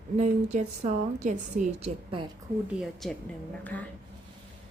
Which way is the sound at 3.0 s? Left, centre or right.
Centre.